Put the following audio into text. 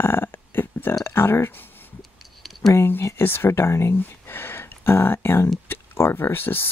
The outer ring is for darning and or versus.